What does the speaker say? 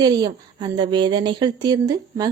தெரியும். அந்த வேதனைகள் தீர்ந்து.